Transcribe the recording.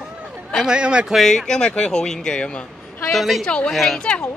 因為佢好演技啊嘛。係啊，即係做戲真係好。